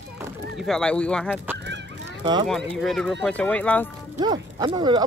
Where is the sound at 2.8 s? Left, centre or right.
Centre.